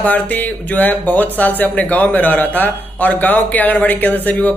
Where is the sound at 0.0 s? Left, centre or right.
Left.